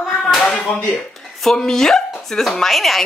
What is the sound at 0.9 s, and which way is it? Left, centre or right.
Speech, centre.